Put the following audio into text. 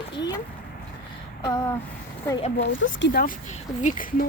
І цей Аболтус кидав в вікно.